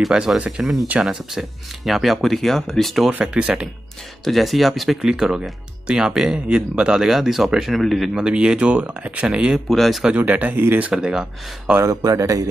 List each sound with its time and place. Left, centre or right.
0.0 s speech: centre
1.9 s speech: centre
3.3 s speech: centre
4.2 s speech: centre
8.1 s speech: centre
9.7 s speech: centre
10.1 s speech: right
10.9 s speech: centre
11.8 s speech: right